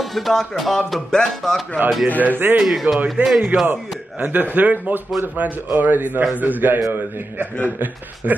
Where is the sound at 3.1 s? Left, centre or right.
Centre.